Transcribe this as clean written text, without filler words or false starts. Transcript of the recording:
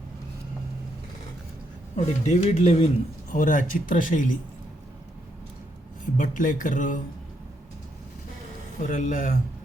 ನೋಡಿ, David Levin ಅವರ ಚಿತ್ರಶೈಲಿ, ಬಟ್ಲೇಕರು ಅವರೆಲ್ಲ.